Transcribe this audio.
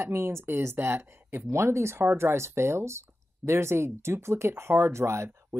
That means is that if one of these hard drives fails, there's a duplicate hard drive.